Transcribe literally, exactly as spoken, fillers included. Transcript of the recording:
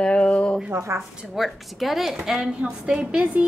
So he'll have to work to get it, and he'll stay busy.